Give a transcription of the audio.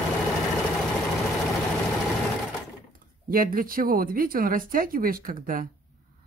Я для чего? Вот видите, он растягиваешь когда.